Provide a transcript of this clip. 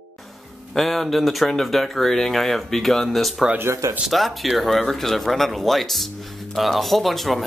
And in the trend of decorating, I have begun this project. I've stopped here, however, because I've run out of lights. A whole bunch of them.